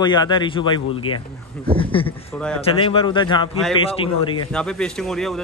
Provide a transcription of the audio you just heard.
को याद है, रिशु भाई भूल गया। थोड़ा याद चलें एक बार उधर जहाँ की पेस्टिंग हो रही है, जहाँ पे पेस्टिंग हो रही है उधर।